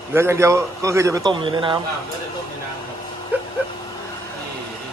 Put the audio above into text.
เหลืออย่างเดียวก็คือจะไปต้มอยู่ในน้ำ เหลือแต่ต้มในน้ำครับ นี่